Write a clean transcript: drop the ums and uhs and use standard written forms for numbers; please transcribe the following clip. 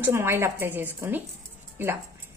కొంచెం oil apply చేసుకుని ఇలా.